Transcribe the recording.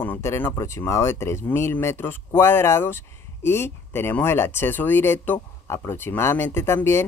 Con un terreno aproximado de 3.000 metros cuadrados y tenemos el acceso directo aproximadamente también.